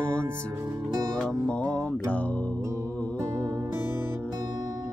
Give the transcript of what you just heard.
Ntxuav mob nplaum.